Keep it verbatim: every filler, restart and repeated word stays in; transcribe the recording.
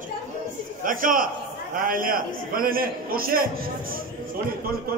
Така! Айля, Иване, не, Тоше! Тони, Тони, Тони.